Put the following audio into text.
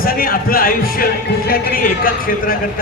माणसाने आपलं आयुष्य कुठल्या तरी एका क्षेत्राकरता.